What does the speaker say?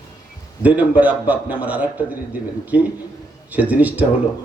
2 নম্বরে আব্বা আপনি আমার আর একটা জিনিস দিবেন। কি সে জিনিসটা হলো?